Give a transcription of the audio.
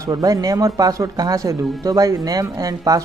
भाई नेम और पासवर्ड कहाँ से दूँ? तो भाई name and password.